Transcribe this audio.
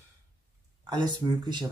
Alles Mögliche.